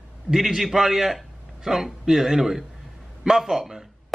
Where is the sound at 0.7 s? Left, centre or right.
Centre.